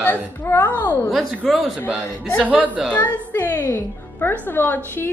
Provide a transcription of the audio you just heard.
That's gross. What's gross about it? It's a hot dog. Disgusting. First of all, cheese.